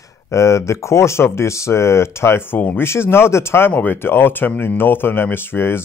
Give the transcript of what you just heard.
The course of this typhoon, which is now the time of it, the autumn in northern hemisphere is